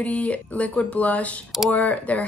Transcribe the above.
Liquid Blush or their